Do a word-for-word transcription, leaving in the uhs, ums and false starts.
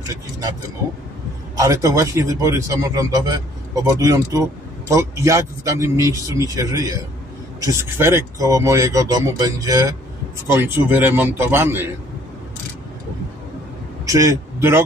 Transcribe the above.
Przeciwna temu, ale to właśnie wybory samorządowe powodują tu to, jak w danym miejscu mi się żyje. Czy skwerek koło mojego domu będzie w końcu wyremontowany? Czy droga